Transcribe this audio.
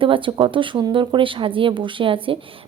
পাচ্ছ কত সুন্দর করে সাজিয়ে বসে আছে।